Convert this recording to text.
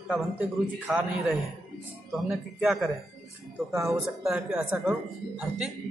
कहा भंते गुरु जी खा नहीं रहे हैं। तो हमने कि क्या करें, तो कहा हो सकता है कि ऐसा करो भर्ती।